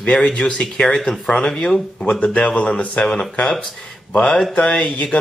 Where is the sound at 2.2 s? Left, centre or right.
Left.